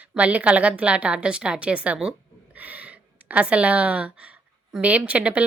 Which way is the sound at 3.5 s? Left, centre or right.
Right.